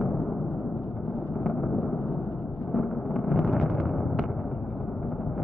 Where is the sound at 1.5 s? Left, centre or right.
Left.